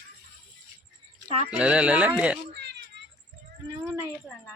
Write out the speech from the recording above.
લે લે લે લે બે. અને હું નહીં એકલા.